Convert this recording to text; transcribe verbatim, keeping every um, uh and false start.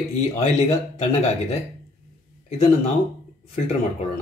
ಈ ಆಯಿಲ್ ಈಗ ತಣ್ಣಗಾಗಿದೆ. ಇದನ್ನು ನಾವು ಫಿಲ್ಟರ್ ಮಾಡ್ಕೊಳ್ಳೋಣ.